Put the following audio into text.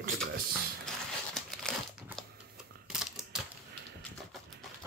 Look at this.